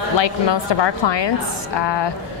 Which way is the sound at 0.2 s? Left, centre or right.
Left.